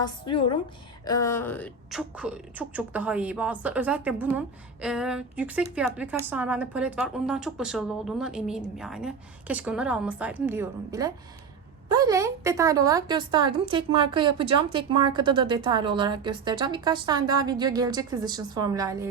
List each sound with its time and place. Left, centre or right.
0.0 s a woman's voice: centre